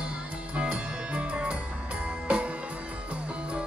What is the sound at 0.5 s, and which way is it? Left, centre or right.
Music, right.